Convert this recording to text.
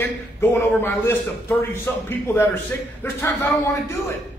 Going over my list of 30-something people that are sick. There's times I don't want to do it.